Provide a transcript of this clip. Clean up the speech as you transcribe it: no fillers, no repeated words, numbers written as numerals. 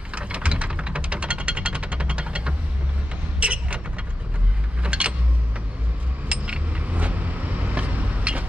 (no speech)